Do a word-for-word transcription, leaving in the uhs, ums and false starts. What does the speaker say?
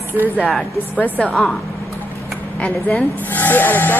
The disperser on, and then we adjust.